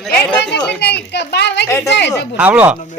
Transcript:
Advance એટલે નહીં, 12 વાગે જ જાય ઢબુ. આવડો.